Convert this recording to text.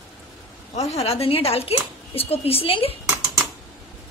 और हरा धनिया डाल के इसको पीस लेंगे।